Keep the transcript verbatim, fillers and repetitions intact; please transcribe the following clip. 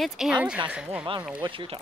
And I was nice and warm. I don't know what you're talking.